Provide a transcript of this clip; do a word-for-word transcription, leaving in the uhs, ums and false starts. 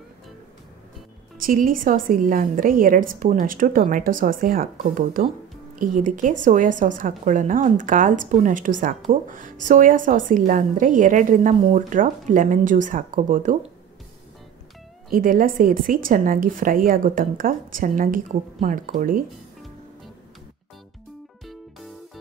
Chilli sauce ಇಲ್ಲ ಅಂದರೆ ಎರಡು ಸ್ಪೂನಷ್ಟು ಟೊಮೆಟೊ ಸಾಸೇ ಹಾಕ್ಕೋಬೋದು. ಈಗ ಇದಕ್ಕೆ ಸೋಯಾ ಸಾಸ್ ಹಾಕ್ಕೊಳ್ಳೋಣ, ಒಂದು ಕಾಲು ಸ್ಪೂನಷ್ಟು ಸಾಕು. ಸೋಯಾ ಸಾಸ್ ಇಲ್ಲ ಅಂದರೆ ಎರಡರಿಂದ ಮೂರು drop lemon juice ಹಾಕ್ಕೋಬೋದು. ಇದೆಲ್ಲ ಸೇರಿಸಿ ಚೆನ್ನಾಗಿ ಫ್ರೈ ಆಗೋ ತನಕ ಚೆನ್ನಾಗಿ ಕುಕ್ ಮಾಡ್ಕೊಳ್ಳಿ.